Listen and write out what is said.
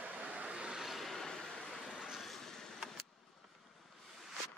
(no speech)